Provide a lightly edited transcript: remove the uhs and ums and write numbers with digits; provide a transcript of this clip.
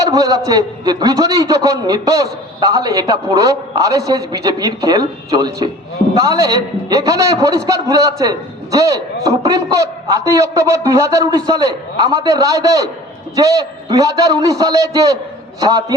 বোঝা যাচ্ছে যে দুইজনেই যখন নির্দোষ, তাহলে এটা পুরো আরএসএস বিজেপির খেল চলছে। তাহলে এখানে পরিষ্কার বোঝা যাচ্ছে যে সুপ্রিম কোর্ট 8ই অক্টোবর 2019 সালে আমাদের রায় দেয় যে 2019 সালে যে